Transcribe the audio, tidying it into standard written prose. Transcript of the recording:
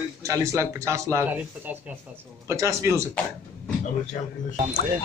40 लाख, 50 लाख, 40-50 के आसपास होगा। 50 भी हो सकता है।